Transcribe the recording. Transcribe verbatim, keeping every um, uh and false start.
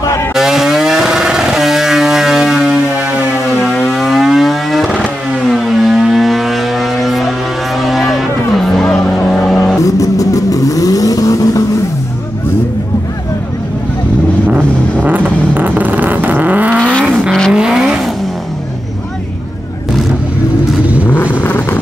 (no speech)